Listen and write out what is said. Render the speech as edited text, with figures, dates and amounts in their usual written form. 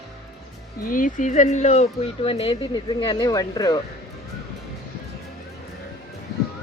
ఈ సీజన్లో పూయటం అనేది నిజంగానే వండరు.